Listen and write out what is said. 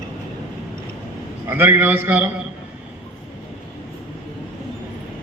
అందరికీ నమస్కారం.